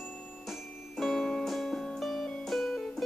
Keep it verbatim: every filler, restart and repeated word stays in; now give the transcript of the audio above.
(no speech)